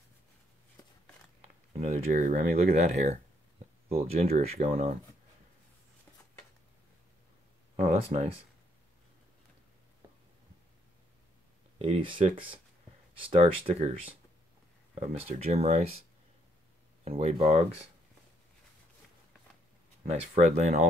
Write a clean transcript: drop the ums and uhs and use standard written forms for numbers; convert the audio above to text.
Another Jerry Remy. Look at that hair. A little gingerish going on. Oh, that's nice. 86 star stickers of Mr. Jim Rice and Wade Boggs. Nice Fred Lynn.